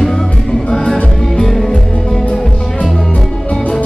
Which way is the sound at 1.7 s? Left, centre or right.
Left.